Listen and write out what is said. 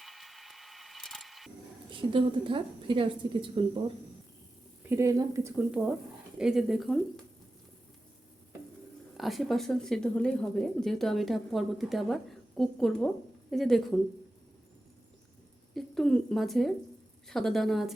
সিদ্ধ হতে থাক, ফিরে আসছি কিছুক্ষণ পর। ফিরে এলাম কিছুক্ষণ পর। এই যে দেখুন, 80% সিদ্ধ হলেই হবে, যেহেতু আমি এটা পরবর্তীতে আবার কুক করব। এই যে দেখুন, একটু মাঝে সাদা দানা আছে।